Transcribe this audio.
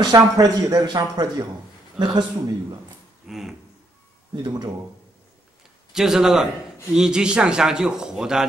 山坡地，那个山坡地哈，那棵树没有了。你怎么找？就是那个，你就想想就活的。